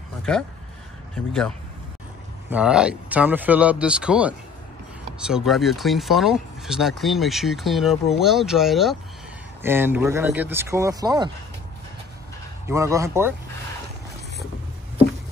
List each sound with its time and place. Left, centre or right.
0.2 s speech: centre
2.5 s speech: centre
12.6 s speech: centre